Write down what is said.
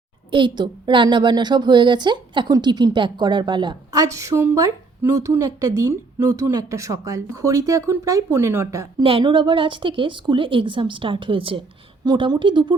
এই তো রান্নাবান্না সব হয়ে গেছে, এখন টিফিন প্যাক করার পালা। আজ সোমবার, নতুন একটা দিন, নতুন একটা সকাল। ঘড়িতে এখন প্রায় 8:45। ন্যানোর আবার আজ থেকে স্কুলে এক্সাম স্টার্ট হয়েছে। মোটামুটি দুপুর।